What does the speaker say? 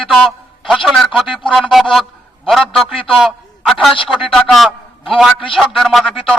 ফসলের ক্ষতিপূরণ বাবদ বরাদ্দকৃত 28 কোটি টাকা ভুয়া কৃষকদের মাঝে বিতরণ।